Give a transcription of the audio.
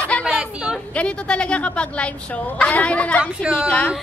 Ready. Ganito talaga kapag live show. Unahin na natin si Mika.